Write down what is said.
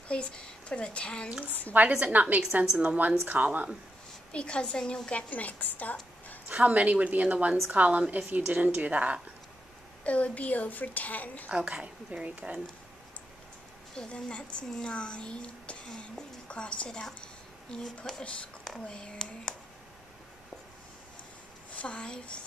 Place for the tens. Why does it not make sense in the ones column? Because then you'll get mixed up. How many would be in the ones column if you didn't do that? It would be over 10. Okay, very good. So then that's 9, 10. You cross it out and you put a square. 5,